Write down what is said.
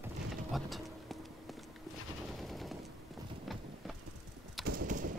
What?